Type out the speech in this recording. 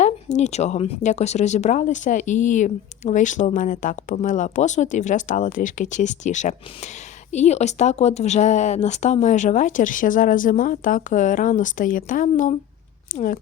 Нічого, якось розібралися і вийшло у мене так. Помила посуд і вже стало трішки чистіше. І ось так от вже настав майже вечір, ще зараз зима, так рано стає темно.